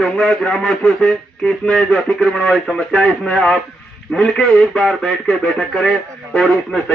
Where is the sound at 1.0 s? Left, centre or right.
Centre.